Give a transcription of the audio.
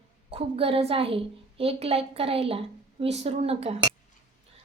खूप गरज आहे. एक लाईक करायला विसरू नका.